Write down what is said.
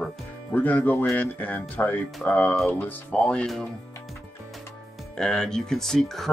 We're going to go in and type list volume, and you can see